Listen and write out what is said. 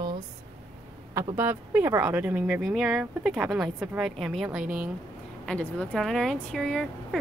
Up above, we have our auto-dimming rearview mirror with the cabin lights that provide ambient lighting. And as we look down at our interior, very